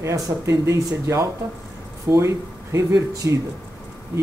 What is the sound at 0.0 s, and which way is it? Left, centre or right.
Speech, right.